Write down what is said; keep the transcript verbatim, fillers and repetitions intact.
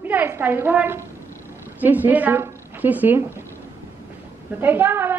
Mira, está igual. Sí, sí, sí. Sí, sí.